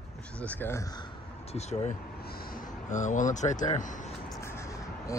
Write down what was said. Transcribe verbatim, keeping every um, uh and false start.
Which is this guy, two-story. Uh, walnut's right there.